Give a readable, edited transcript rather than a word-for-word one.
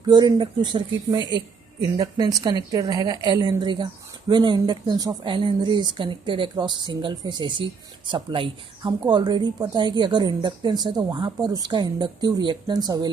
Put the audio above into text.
Pure inductive circuit में एक inductance connected रहेगा एल हेनरी का। When inductance of L henry is connected across single phase AC supply, हमको already पता है कि अगर इंडक्टेंस है तो वहाँ पर उसका इंडक्टिव रिएक्टेंस।